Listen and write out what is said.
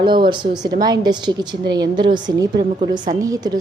Followers, cinema ఇండస్ట్రీకి చెందిన ఎందరో సినీ ప్రముఖులు, సన్నిహితులు.